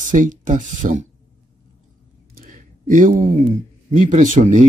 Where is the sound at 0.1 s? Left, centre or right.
Right.